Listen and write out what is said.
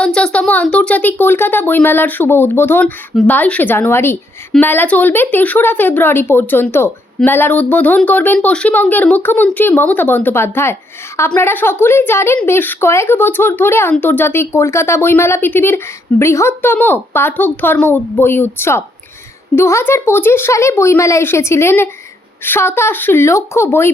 50তম আন্তর্জাতিক কলকাতা বইমেলার শুভ উদ্বোধন 22শে জানুয়ারি। মেলা চলবে 3রা ফেব্রুয়ারি পর্যন্ত। মেলার উদ্বোধন করবেন পশ্চিমবঙ্গের মুখ্যমন্ত্রী মমতা বন্দ্যোপাধ্যায়। আপনারা সকলেই জানেন, বেশ কয়েক বছর ধরে আন্তর্জাতিক কলকাতা বইমেলা পৃথিবীর বৃহত্তম পাঠক ধর্ম বই উৎসব। 2025 সালে বইমেলা এসেছিলেন 27 লক্ষ বই।